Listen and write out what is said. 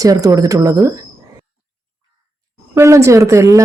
ചേർത്ത് കൊടുത്തിട്ടുള്ളത്. വെള്ളം ചേർത്ത് എല്ലാം